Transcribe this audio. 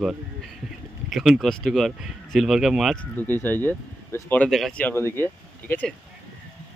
কেমন কষ্টকর silver cup মাছ 2 KG সাইজের। বেশ, পরে দেখাচ্ছি আপনাদেরকে, ঠিক আছে।